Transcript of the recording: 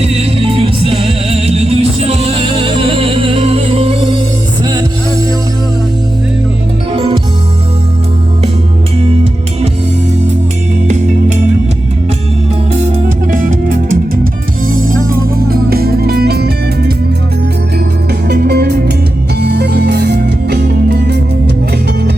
Güzel düşer. Sen.